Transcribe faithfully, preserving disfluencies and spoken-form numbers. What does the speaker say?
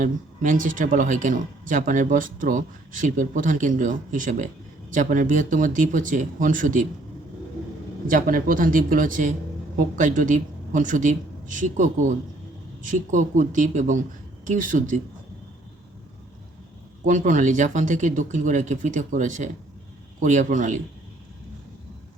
Manchester বলা হয় কেন? জাপানের বস্ত্র শিল্পের প্রধান কেন্দ্র হিসেবে। জাপানের বৃহত্তম দ্বীপ হচ্ছে হনশু দ্বীপ। জাপানের প্রধান দ্বীপগুলো হচ্ছে হোক্কাইডো দ্বীপ, হনশু দ্বীপ, শিকোকু শিকোকু দ্বীপ এবং কিউশু দ্বীপ। কোন প্রণালী জাপান থেকে দক্ষিণ কোরিয়াকে পৃথক করেছে? কোরিয়া প্রণালী।